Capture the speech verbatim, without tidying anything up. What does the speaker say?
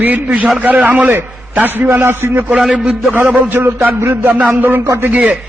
BNP সরকারের আমলে তাসলিমা নাসরিন কোরআনের বিরুদ্ধে কথা বলছিল, তার বিরুদ্ধে আমরা আন্দোলন করতে গিয়ে।